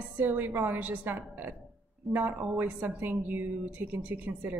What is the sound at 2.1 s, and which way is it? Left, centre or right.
A woman's voice, right.